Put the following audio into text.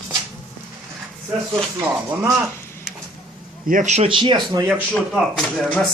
Це сосна. Вона, якщо чесно, якщо так уже на